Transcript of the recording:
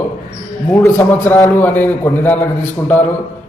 3 సంవత్సరాలు అనేది కొన్ని దానిలకు తీసుకుంటారు.